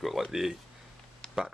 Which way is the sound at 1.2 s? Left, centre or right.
Left.